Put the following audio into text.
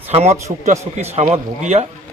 সামত শুকটা সুখী সামত ভুগিয়া।